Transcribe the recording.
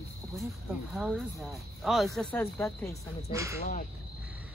What the hell is that? Oh, it just says Bethpage Cemetery. It's locked.